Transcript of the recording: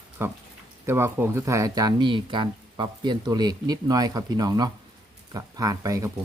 ครับ แต่ว่าโค้งสุดท้ายอาจารย์มีการปรับเปลี่ยนตัวเลขนิดหน่อยครับพี่น้องเนาะ ก็ผ่านไปครับผม